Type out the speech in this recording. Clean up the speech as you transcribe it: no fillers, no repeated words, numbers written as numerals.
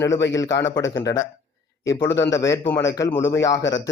நிலுவையில் காணப்படுகின்றன. இப்பொழுது அந்த வேட்பு மனுக்கள் முழுமையாக ரத்து